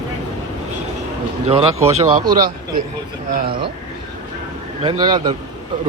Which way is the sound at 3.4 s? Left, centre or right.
Centre.